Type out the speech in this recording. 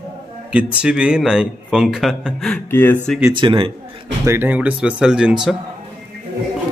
କିଛି ବି ନାହିଁ, ପଙ୍ଖା କି ଏସି କିଛି ନାହିଁ। ତ ଏଇଟା ହିଁ ଗୋଟେ ସ୍ପେଶାଲ ଜିନିଷ।